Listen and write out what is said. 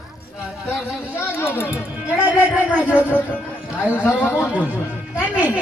અત્યાર સુધી ક્યાં ગયો તો? જડા બેઠામાં જોતો. ગાયું સારવા કોણ ગયું? તમે.